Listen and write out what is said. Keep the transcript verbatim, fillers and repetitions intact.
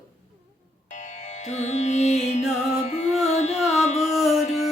তুমি নব নব।